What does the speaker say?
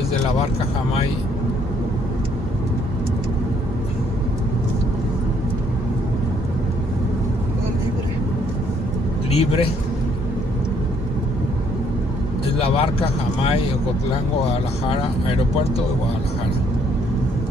De la barca Jamay. Libre. Libre. Es la barca Jamay, Ocotlán, Guadalajara, Aeropuerto de Guadalajara.